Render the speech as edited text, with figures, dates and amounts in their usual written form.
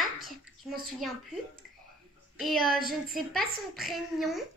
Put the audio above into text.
Je m'en souviens plus. Et je ne sais pas son prénom.